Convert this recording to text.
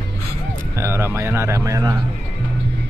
Ramayana, Ramayana.